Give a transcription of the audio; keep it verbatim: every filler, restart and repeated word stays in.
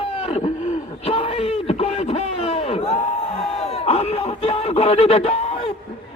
শহীদ করেছে। আমরা হুঁশিয়ার করে দিতে চাই।